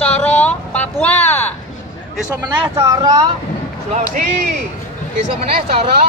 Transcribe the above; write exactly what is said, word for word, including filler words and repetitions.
Cara Papua. Besok meneh cara Sulawesi. Besok meneh cara.